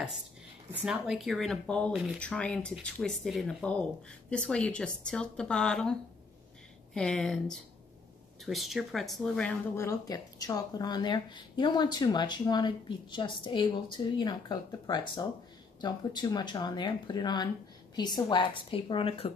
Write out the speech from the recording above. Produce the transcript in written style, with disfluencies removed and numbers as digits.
It's not like you're in a bowl and you're trying to twist it in a bowl. This way you just tilt the bottle and twist your pretzel around a little, get the chocolate on there. You don't want too much. You want to be just able to, you know, coat the pretzel. Don't put too much on there and put it on a piece of wax paper on a cookie.